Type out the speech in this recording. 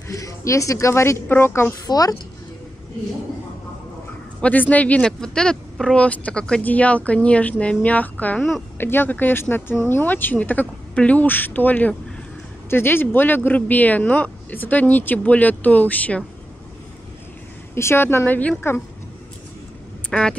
Если говорить про комфорт, вот из новинок, вот этот просто как одеялко нежное, мягкое. Ну, одеялко, конечно, это не очень, это как плюш, что ли. То здесь более грубее, но зато нити более толще. Еще одна новинка.